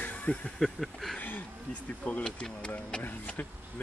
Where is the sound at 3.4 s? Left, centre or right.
Left.